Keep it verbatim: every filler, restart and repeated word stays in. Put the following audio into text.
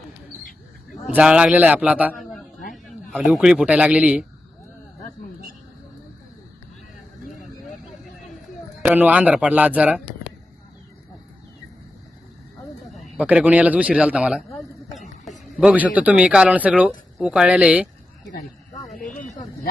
जाळ लागलेला आहे आपला आता, आपली उकळी फुटायला लागलेली आहे. मित्रांनो, अंधार पडला आज जरा. बकरे कोणी यायलाच उशीर झालता मला. बघू शकतो तुम्ही, कालवण सगळं उकाळलेलं आहे.